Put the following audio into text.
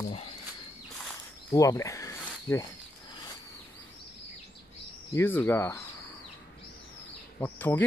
ね。うわ、危ねえ。で、柚子が、もうトゲ。